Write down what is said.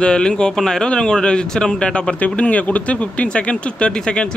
Link open ஆயிரும். அதில் உங்களோட register number, date of birth இப்படி நீங்கள் கொடுத்து 15 seconds to 30 seconds.